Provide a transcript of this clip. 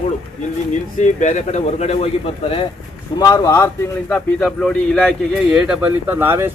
ಇಲ್ಲಿ ನಿಲ್ಲಿಸಿ ಬೇರೆ ಕಡೆ ಹೊರಗಡೆ ಹೋಗಿ ಬರ್ತಾರೆ. ಸುಮಾರು 6 ತಿಂಗಳಿಂದ PWD ಇಲಾಖೆಗೆ AW ನಾವೇ.